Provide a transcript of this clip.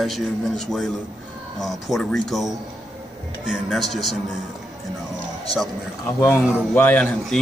Last year in Venezuela, Puerto Rico, and that's just in South America. Ha jugado en Uruguay, Argentina.